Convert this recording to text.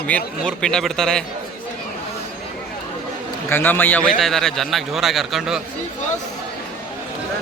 ಮೂರು ಪಿಂಡ ಬಿಡ್ತಾರೆ. ಗಂಗಮ್ಮಯ್ಯ ಹೋಯ್ತಾ ಇದ್ದಾರೆ ಚೆನ್ನಾಗಿ ಜೋರಾಗಿ ಹರ್ಕೊಂಡು.